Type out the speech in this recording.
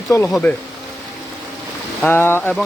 শীতল হবে। এবং।